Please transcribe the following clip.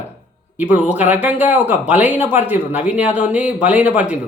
ఇప్పుడు ఒక రకంగా ఒక బలహీనపరిచిండ్రు నవీన్ యాదవ్ని, బలహీనపరిచిండ్రు.